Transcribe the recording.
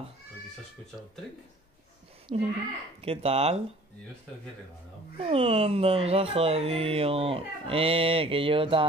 Porque se ha escuchado trick. ¿Qué tal? Yo estoy aquí regalado. Anda, nos ha jodido. Que yo.